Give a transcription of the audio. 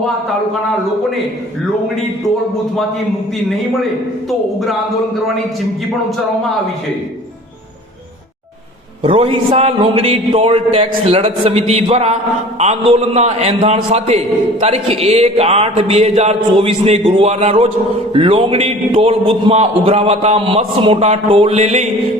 તાલુકાના લોકોને લોંગડી ટોલ બૂથમાંથી મુક્તિ નહીં મળે તો ઉગ્ર આંદોલન કરવાની ચીમકી પણ ઉચ્ચારવામાં આવી છે. રોહિસા લોંગડી ટોલ ટેક્સ લડત સમિતિ દ્વારા આંદોલનના એંધાણ સાથે તારીખ 1/8/2024ને ગુરુવારના રોજ લોંગડી ટોલ બૂથમાં ઉઘરાવાતા મસ્ત મોટા ટોલને લઈ.